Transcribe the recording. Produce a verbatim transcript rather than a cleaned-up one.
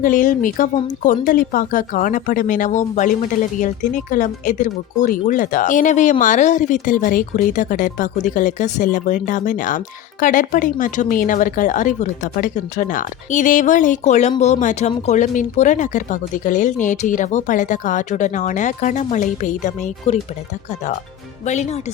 மிகவும் கொந்தளிப்பாக காணப்படும் எனவும் வளிமண்டலவியல் திணைக்களம் எதிர்வு கூறியுள்ளது. எனவே மறு அறிவித்தல் வரை குறித்த கடற்பகுதிகளுக்கு செல்ல வேண்டாம் என கடற்படை மற்றும் மீனவர்கள் அறிவுறுத்தப்படுகின்றனர். இதேவேளை கொழும்பு மற்றும் கொழும்பின் புறநகர் பகுதிகளில் நேற்று இரவு பலத்த காற்றுடனான கனமழை பெய்தமை குறிப்பிடத்தக்கது. வெளிநாட்டு.